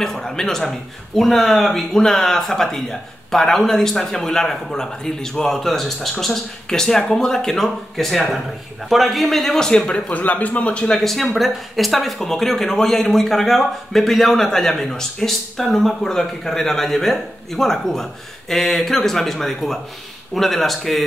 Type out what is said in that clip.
Mejor, al menos a mí, una zapatilla para una distancia muy larga como la Madrid-Lisboa o todas estas cosas, que sea cómoda, que no que sea tan rígida. Por aquí me llevo siempre, pues la misma mochila que siempre. Esta vez, como creo que no voy a ir muy cargado, me he pillado una talla menos. Esta no me acuerdo a qué carrera la llevé, igual a Cuba. Creo que es la misma de Cuba. Una de las que